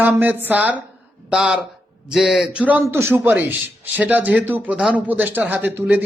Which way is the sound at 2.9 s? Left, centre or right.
Right.